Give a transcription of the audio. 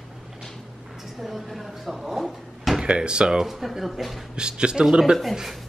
Just a little bit of salt. Okay, so just a little bit. Just a little bit. Pinch, pinch.